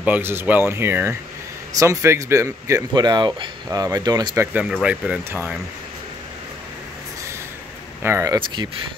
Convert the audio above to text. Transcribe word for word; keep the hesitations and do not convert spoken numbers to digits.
Bugs as well in here. Some figs been getting put out. Um, I don't expect them to ripen in time. All right, let's keep.